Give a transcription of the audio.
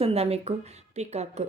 ఉందా మీకు పీకాక్?